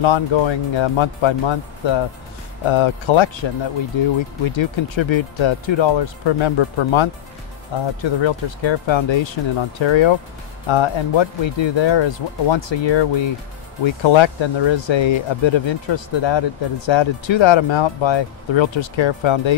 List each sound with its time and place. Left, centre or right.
0.0 s speech: left